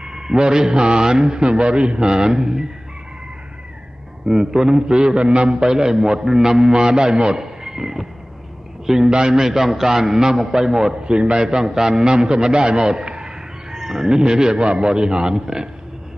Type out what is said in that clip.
บริหารบริหาร ตัวหนังสือก็นำไปได้หมดนำมาได้หมด สิ่งใดไม่ต้องการนำออกไปหมดสิ่งใดต้องการนำเข้ามาได้หมด นี่เรียกว่าบริหาร